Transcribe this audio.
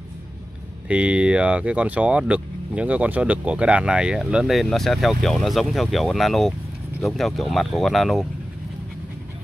Thì cái con chó đực, những cái con chó đực của cái đàn này ấy, lớn lên nó sẽ theo kiểu, nó giống theo kiểu con nano, giống theo kiểu mặt của con nano.